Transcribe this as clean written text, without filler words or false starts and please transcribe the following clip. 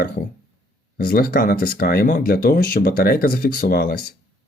Злегка натискаємо для того, щоб батарейка зафіксувалась.